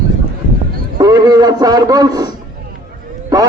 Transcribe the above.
PVSR bulls.